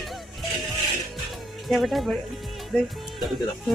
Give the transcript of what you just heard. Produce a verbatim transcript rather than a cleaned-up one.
എവിടെ ഇത്?